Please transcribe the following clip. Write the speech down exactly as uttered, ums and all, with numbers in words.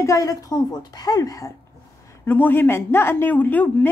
Méga électron-volt، بحال بحال. المهم عندنا ان يوليو.